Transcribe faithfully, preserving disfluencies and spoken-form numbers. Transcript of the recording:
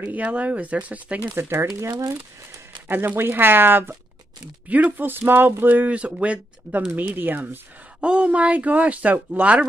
Yellow. Is there such thing as a dirty yellow? And then we have beautiful small blues with the mediums. Oh my gosh. So a lot of